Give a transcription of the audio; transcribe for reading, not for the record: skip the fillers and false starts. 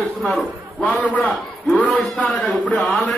ఇస్తున్నారు. వాళ్ళు కూడా ఎవరో ఇస్తారట. ఇప్పుడు ఆల్రెడీ.